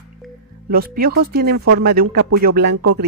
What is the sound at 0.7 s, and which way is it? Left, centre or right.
A woman's voice, right.